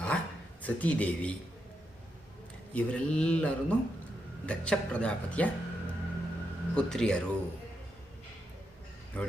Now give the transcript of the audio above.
ಸತೀದೇವಿ, ಇವರೆಲ್ಲರೂ ದಕ್ಷ ಪ್ರಜಾಪತಿಯ ಪುತ್ರಿಯರು. ನೋಡಿ.